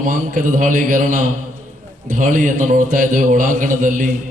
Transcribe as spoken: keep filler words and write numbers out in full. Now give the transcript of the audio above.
ಕ್ರಮಾಂಕದ ದಾಳಿಗಾರನ ದಾಳಿಯನ್ನು ನೋಡ್ತಾ ಇದ್ದೇವೆ ಒಳಾಂಗಣದಲ್ಲಿ.